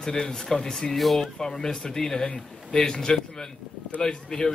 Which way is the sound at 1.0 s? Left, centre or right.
Centre.